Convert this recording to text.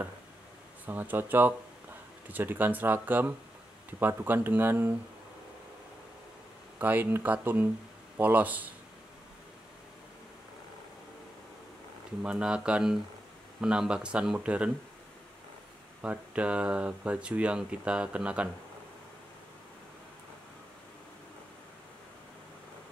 Sangat cocok dijadikan seragam, dipadukan dengan kain katun polos, di mana akan menambah kesan modern pada baju yang kita kenakan.